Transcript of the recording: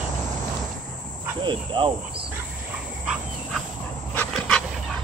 Good dogs.